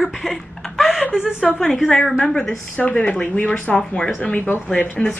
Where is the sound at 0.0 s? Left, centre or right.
Centre.